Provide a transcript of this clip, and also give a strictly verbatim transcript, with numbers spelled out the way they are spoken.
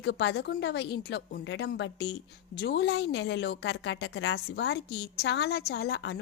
పదకొండవ ఇంట్లో ఉండడం బట్టి జూలై నెలలో కర్కాటక రాశి వారికి చాలా చాలా అను.